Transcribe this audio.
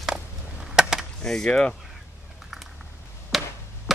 There you go.